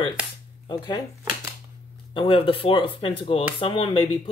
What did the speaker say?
Okay. And we have the Four of Pentacles. Someone may be